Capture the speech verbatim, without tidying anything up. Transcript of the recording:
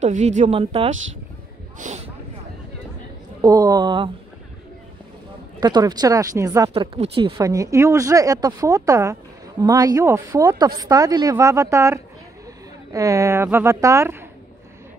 Видеомонтаж, о, который вчерашний завтрак у Тиффани. И уже это фото, мое фото вставили в аватар, э, в аватар.